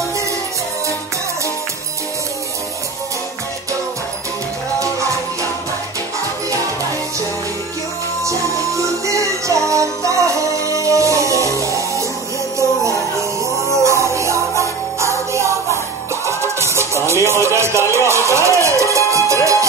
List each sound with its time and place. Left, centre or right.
8.2 s music: right
13.8 s music: right